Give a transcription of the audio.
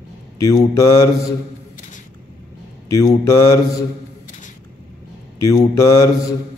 Tutors, tutors, tutors.